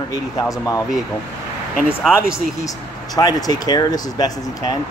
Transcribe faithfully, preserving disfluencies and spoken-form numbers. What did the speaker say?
eighty thousand mile vehicle. And it's obviously he's tried to take care of this as best as he can.